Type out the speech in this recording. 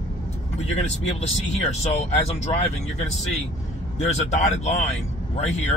But you're going to be able to see here. So as I'm driving, you're going to see there's a dotted line right here.